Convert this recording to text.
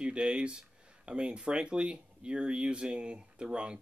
Few days. I mean, frankly, you're using the wrong.